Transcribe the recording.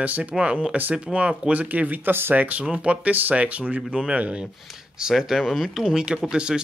É sempre uma coisa que evita sexo. Não pode ter sexo no gibi do Homem-Aranha, certo? É muito ruim que aconteceu isso.